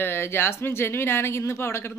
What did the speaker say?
Jasmine genuine ആണെങ്കിൽ ഇന്നിപ്പോൾ അവിടെ കിടന്ന്.